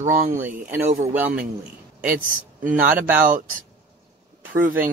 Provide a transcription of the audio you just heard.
Strongly and overwhelmingly. It's not about proving.